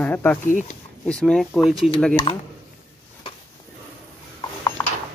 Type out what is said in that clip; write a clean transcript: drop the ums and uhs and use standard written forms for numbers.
है ताकि इसमें कोई चीज़ लगे ना।